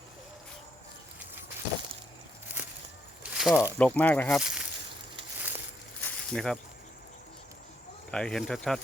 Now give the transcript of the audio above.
ก็ดกมากนะครับ นี่ครับ ถ่ายเห็นชัดๆ